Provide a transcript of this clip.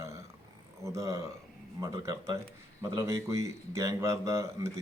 اوہدا مرڈر کرتا ہے۔ مطلب ایہہ کوئی گینگ وار دا نتیجہ۔